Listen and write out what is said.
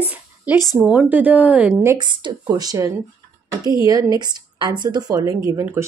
Let's move on to the next question. Okay, here next answer the following given question.